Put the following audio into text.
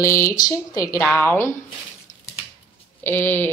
Leite integral.